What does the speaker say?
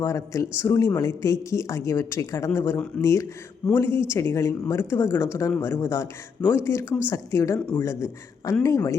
வாரத்தில் சுருளிமலை, தேக்கி ஆகியவற்றை கடந்து வரும் நீர் மூலிகை செடிகளின் மருத்துவ குணத்துடன் வருவதால் நோய் தீர்க்கும் சக்தியுடன் உள்ளது. அன்னை வழி.